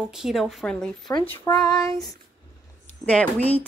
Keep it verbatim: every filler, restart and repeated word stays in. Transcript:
Keto-friendly French fries that we